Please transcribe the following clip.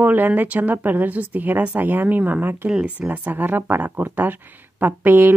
Le anda echando a perder sus tijeras allá a mi mamá, que se las agarra para cortar papel.